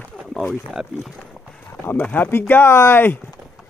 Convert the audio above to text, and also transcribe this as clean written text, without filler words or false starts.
I'm always happy. I'm a happy guy.